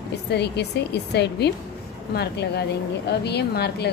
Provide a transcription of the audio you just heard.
इस तरीके से इस साइड भी मार्क लगा देंगे। अब ये मार्क लगा।